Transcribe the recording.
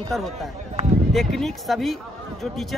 अंतर होता है। टेक्निक सभी जो टीचर।